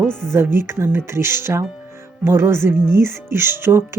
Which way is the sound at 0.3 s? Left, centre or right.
Right.